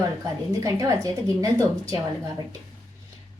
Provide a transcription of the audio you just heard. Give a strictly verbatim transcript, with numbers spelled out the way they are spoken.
కాదు, ఎందుకంటే వాళ్ళ చేత గిన్నెలు తోమిచ్చేవాళ్ళు కాబట్టి.